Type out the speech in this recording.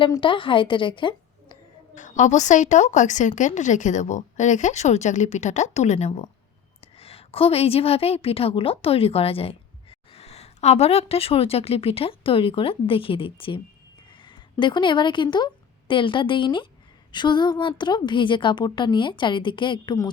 ফ্লেমটা হাইতে রেখে অপর সাইডটাও কয়েক সেকেন্ড রেখে দেবো। রেখে সরু চাকলি পিঠাটা তুলে নেব। খুব ইজিভাবে এই পিঠাগুলো তৈরি করা যায়। আবারও একটা সরু চাকলি পিঠা তৈরি করে দেখিয়ে দিচ্ছি। দেখুন, এবারে কিন্তু তেলটা দিইনি, শুধুমাত্র ভিজে কাপড়টা নিয়ে চারিদিকে একটু।